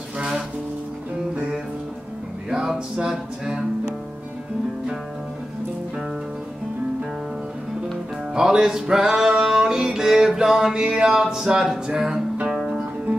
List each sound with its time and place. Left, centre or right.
2.5 s music: centre
8.4 s music: centre
11.9 s speech: centre
12.5 s music: centre